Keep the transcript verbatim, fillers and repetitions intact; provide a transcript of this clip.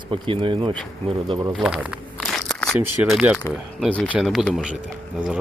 Спокійної ночі, миру, добра, злагоди. Всім щиро дякую. Ну і, звичайно, будемо жити.